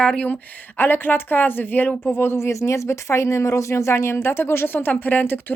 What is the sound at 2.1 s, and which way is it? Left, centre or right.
Speech, left.